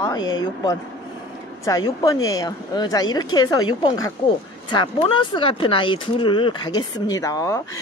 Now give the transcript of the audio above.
예, 6번. 자, 6번이에요. 자, 이렇게 해서 6번 갖고, 자, 보너스 같은 아이 둘을 가겠습니다.